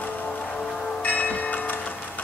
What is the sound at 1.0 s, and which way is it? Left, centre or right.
Church bell, left.